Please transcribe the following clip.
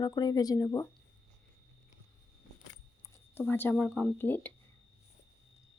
করেই ভেজে নেব। তো ভাজা আমার কমপ্লিট।